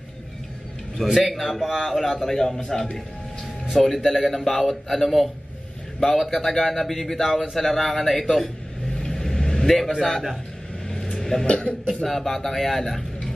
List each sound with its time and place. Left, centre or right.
1.0 s a man's voice: centre
2.0 s speech: centre
3.7 s a man's voice: centre
6.4 s a man's voice: centre
8.9 s vehicle: centre
9.7 s speech: centre
10.9 s vehicle: centre
11.4 s speech: left
12.0 s speech: centre